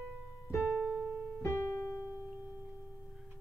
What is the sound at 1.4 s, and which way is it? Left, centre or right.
Piano, left.